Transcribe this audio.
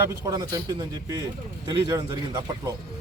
వ్యాపించుకోవడానికి చంపిందని చెప్పి తెలియజేయడం జరిగింది అప్పట్లో.